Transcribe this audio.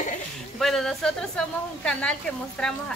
Bueno, nosotros somos un canal que mostramos